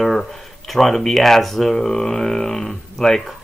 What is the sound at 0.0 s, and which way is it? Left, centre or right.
Speech, centre.